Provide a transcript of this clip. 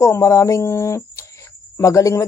po, maraming magaling.